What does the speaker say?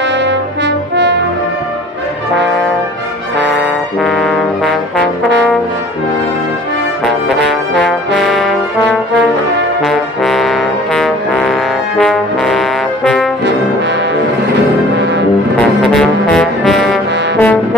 (no speech)